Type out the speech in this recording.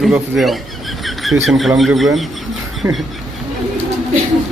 दुर्गा फुजायाव फेशन खालामजोबगोन।